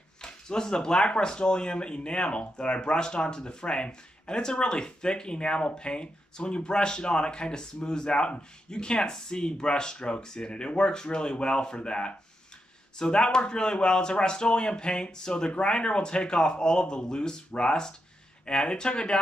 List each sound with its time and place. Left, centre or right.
0.2 s speech: centre